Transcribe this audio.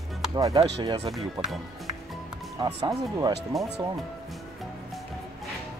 Давай дальше, я забью потом. А, сам забиваешь? Ты молодцом.